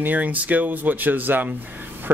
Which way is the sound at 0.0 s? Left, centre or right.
Right.